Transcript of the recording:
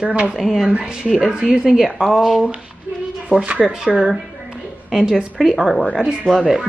Journals, and she is using it all for scripture and just pretty artwork. I just love it.